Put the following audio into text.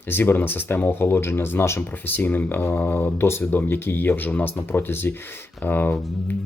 Зібрана система охолодження з нашим професійним досвідом, який є вже у нас на протязі.